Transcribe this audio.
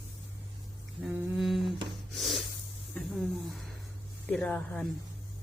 Ng ano mo, tirahan.